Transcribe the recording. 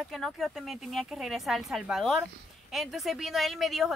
Que no, que yo también tenía que regresar a El Salvador. Entonces vino él y me dijo,